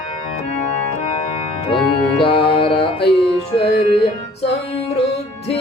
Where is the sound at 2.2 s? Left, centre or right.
Left.